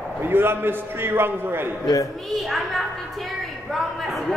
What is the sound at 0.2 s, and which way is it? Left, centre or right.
A man's voice, right.